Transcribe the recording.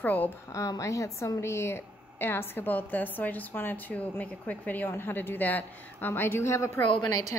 Probe. I had somebody ask about this, so I just wanted to make a quick video on how to do that. I do have a probe and I tend